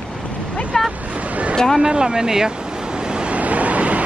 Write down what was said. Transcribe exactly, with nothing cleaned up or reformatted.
Moikka! Ja Hannella meni jo.